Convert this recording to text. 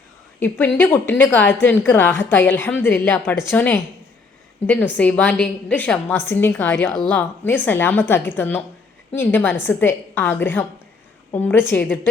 ഇപ്പം എന്റെ കുട്ടീന്റെ കാര്യത്തിൽ എനിക്ക് റാഹത്തായി, അൽഹംദുലില്ലാ. പഠിച്ചോനെ, എന്റെ നുസൈബാന്റെയും എന്റെ ഷമ്മാസിന്റെയും കാര്യം അല്ലാ നീ സലാമത്താക്കി തന്നു. ഇനി എന്റെ മനസ്സത്തെ ആഗ്രഹം ഉംറ ചെയ്തിട്ട്.